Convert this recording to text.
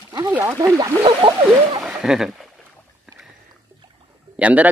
Nó dọ tôi dậm luôn. Dậm tới đó.